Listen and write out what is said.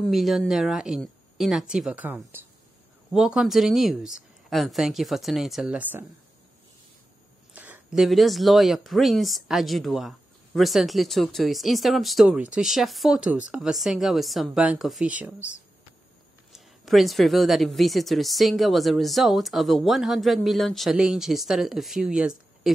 Million naira in inactive account. Welcome to the news and thank you for tuning in to listen. Davido's lawyer Prince Ajudua recently took to his Instagram story to share photos of a singer with some bank officials. Prince revealed that the visit to the singer was a result of a 100 million challenge he started a few